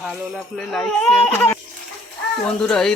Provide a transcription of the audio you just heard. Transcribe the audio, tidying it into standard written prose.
ভালো লাগলে like, share, comment. বন্ধুরা, এই।